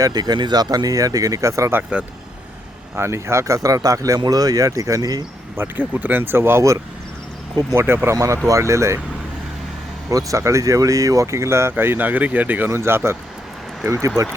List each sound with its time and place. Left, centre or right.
0.0 s speech: right
3.0 s speech: right
5.5 s speech: right
8.1 s speech: right
10.1 s speech: right
12.7 s speech: right